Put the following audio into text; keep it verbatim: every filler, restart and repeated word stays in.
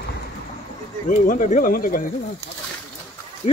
वहाँ तक देखला, वहाँ तक देखला।